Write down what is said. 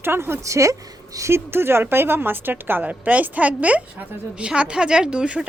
হচ্ছে সিদ্ধ জলপাই বা mustard colour. Price থাকবে 7200।